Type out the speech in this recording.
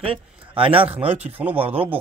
Ай нарх нави телефоно, бародаро.